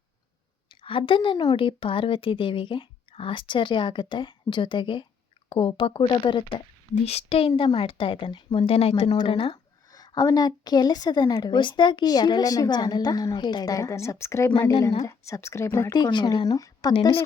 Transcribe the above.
ಅದನ್ನು ನೋಡಿ ಪಾರ್ವತಿ ದೇವಿಗೆ ಆಶ್ಚರ್ಯ ಆಗುತ್ತೆ, ಜೊತೆಗೆ ಕೋಪ ಕೂಡ ಬರುತ್ತೆ. ನಿಷ್ಠೆಯಿಂದ ಮಾಡ್ತಾ ಇದ್ದಾನೆ. ಮುಂದೇನಾಯ್ತು ನೋಡೋಣ. ಅವನ ಕೆಲಸದ ನಡುವೆ ಹೊಸದಾಗಿ ಯಾರೆಲ್ಲ ನನ್ನ ಚಾನಲನ್ನು ನೋಡ್ತಾ ಇದ್ದೀರಾ, ಸಬ್ಸ್ಕ್ರೈಬ್ ಮಾಡಿಲ್ಲ ಅಂದರೆ ಸಬ್ಸ್ಕ್ರೈಬ್ ಪ್ರತಿ ಕ್ಷಣನೂ ಪಕ್ಕದಲ್ಲಿ.